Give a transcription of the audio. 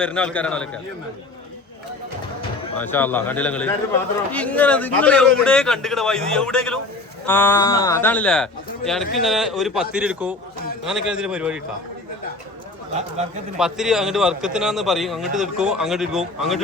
വരുന്ന ആൾക്കാരാണ് അതൊക്കെ. മാഷാ അല്ലാ, കണ്ടില്ല നിങ്ങള്? ഇങ്ങനെ നിങ്ങൾ എവിടെ കണ്ടുകിട ഇത് എവിടെയെങ്കിലും? ആ അതാണല്ലേ, ഇടയ്ക്ക് ഇങ്ങനെ ഒരു പത്തിരി എടുക്കും, അങ്ങനെയൊക്കെ ഇതിന്റെ പരിപാടി ഇട്ടാ. പത്തിരി അങ്ങോട്ട് വർക്കത്തിനാന്ന് പറയും, അങ്ങോട്ട് എടുക്കും, അങ്ങോട്ട് എടുക്കും, അങ്ങോട്ട്.